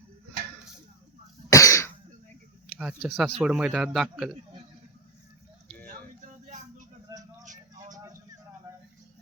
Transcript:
आजच्या सासवड मैदानात दाखल.